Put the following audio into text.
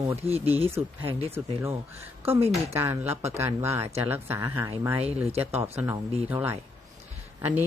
ที่ดีที่สุดแพงที่สุดในโลก ก็ไม่มีการรับประกันว่าจะรักษาหายไหมหรือจะตอบสนองดีเท่าไหร่ อันนี้